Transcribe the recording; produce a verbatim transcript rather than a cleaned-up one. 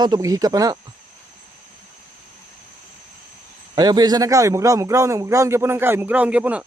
To paghikap na. Ayaw bisa ng kahoy, mo ground, mo ground, mo ground gyapon ang kahoy, mo ground gyapon na.